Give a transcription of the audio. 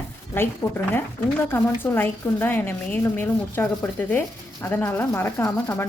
Like போட்டுருங்க. உங்கள் கமெண்ட்ஸும் லைக்கும் தான் என்னை மேலும் மேலும் உற்சாகப்படுத்துது. அதனால் மறக்காமல் கமெண்ட்.